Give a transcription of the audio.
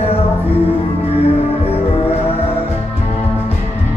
Help you get it right.